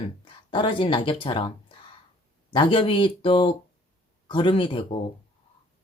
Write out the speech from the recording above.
떨어진 낙엽처럼 낙엽이 또 거름이 되고.